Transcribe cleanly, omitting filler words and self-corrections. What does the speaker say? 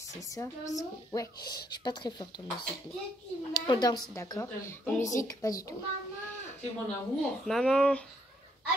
C'est ça? Parce que, ouais, je suis pas très forte en musique. Mais en danse, d'accord. En musique, pas du tout. C'est mon amour. Maman.